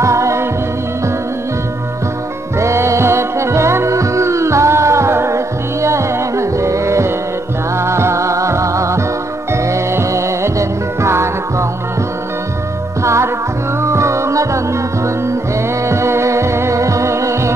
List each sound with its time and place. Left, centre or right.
0.0 s music: right
2.6 s music: right
13.0 s music: right
15.9 s music: right